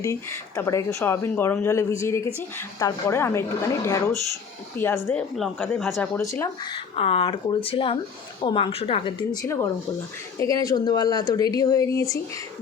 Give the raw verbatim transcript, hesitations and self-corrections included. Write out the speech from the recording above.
তারপরে একটু সয়াবিন গরম জলে ভিজিয়ে রেখেছি। তারপরে আমি একটুখানি ঢ্যাঁড়স পেঁয়াজ দিয়ে লঙ্কা দিয়ে ভাজা করেছিলাম, আর করেছিলাম ও মাংসটা আগের দিন ছিল, গরম করলাম। এখানে সন্ধ্যেবেলা তো রেডি হয়ে নিয়েছি।